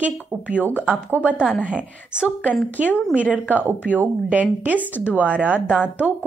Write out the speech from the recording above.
के उपयोग आपको बताना है। सो कनकेव मिरर का उपयोग डेंटिस्ट द्वारा दांतों को